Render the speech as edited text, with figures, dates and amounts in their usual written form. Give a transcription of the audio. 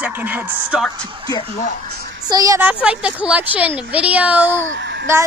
Second head start to get lost. So yeah, that's like the collection video. That.